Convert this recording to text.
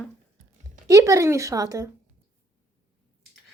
І перемішати.